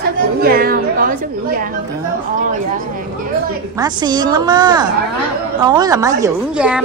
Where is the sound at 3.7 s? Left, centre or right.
Centre.